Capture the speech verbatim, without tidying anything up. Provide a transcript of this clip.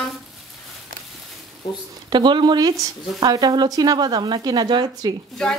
এটা গোলমরিচ, আর এটা হলো চীনা বাদাম নাকি না জয়ত্রী?